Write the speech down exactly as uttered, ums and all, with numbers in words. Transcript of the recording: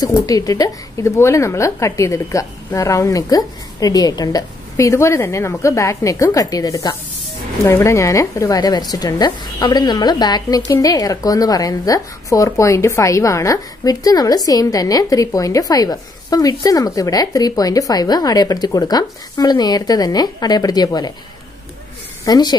കൂട്ടിയിട്ടിട്ട് ഇതുപോലെ നമ്മൾ കട്ട് ചെയ്തെടുക്കുക. Round neck ready ആയിട്ടുണ്ട്. അപ്പൊ ഇതുപോലെ തന്നെ നമുക്ക് ബാക്ക് നെക്കും കട്ട് ചെയ്തെടുക്കാം. ഇവിടെ ഞാൻ ഒരു വര വരച്ചിട്ടുണ്ട്. അവിടെ നമ്മൾ ബാക്ക് നെക്കിന്റെ ഇറക്കം എന്ന് പറയുന്നത് four point five ആണ്. വിഡ്ത്ത് നമ്മൾ സെയിം തന്നെ three point five. അപ്പം വിഡ്ത്ത് നമുക്കിവിടെ three point five അടയാളപ്പെടുത്തി കൊടുക്കാം, നമ്മൾ നേരത്തെ തന്നെ അടയാളപ്പെടുത്തിയ പോലെ. അതിനുശേഷം.